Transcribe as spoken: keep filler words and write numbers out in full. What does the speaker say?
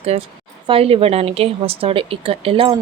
File ఇవ్వడానికి వస్తాడు. ఇక ఎలా.